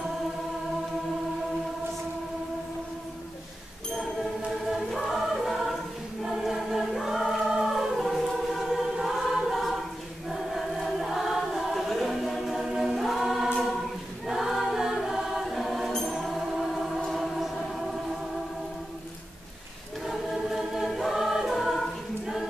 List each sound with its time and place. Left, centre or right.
4.9 s choir: centre
15.5 s music: centre
15.9 s music: centre
16.2 s music: centre
20.1 s choir: centre